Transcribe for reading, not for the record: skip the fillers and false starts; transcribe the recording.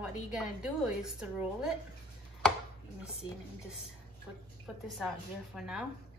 What you're gonna do is to roll it. Let me see, let me just put this out here for now.